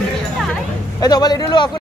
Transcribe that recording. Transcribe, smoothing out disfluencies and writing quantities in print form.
Eh, tak balik dulu aku.